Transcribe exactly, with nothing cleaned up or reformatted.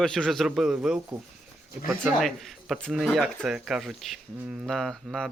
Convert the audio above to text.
Ось уже зробили вилку. І пацани, пацани як це кажуть, на, на.